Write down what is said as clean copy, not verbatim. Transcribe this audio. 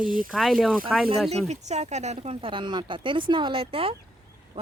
ఈ కాయలు ఏమో కాయలు కాసి పిచ్చాకని అనుకుంటారు అనమాట. తెలిసిన వాళ్ళైతే.